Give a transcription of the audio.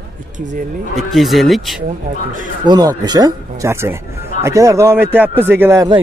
250 250 10 60. 10 60, ha? Charchamang. Akalar, davom etyapmiz egalaridan.